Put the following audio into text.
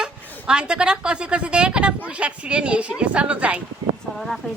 অন্ত করে কষি কষি দিয়ে কটা পুঁই শাক ছিঁড়ে নিয়ে এসে চলো যাই। চলো রাখো।